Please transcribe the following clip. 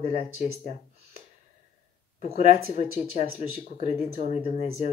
Acestea. Bucurați-vă cei ce ați slujit cu credință unui Dumnezeu.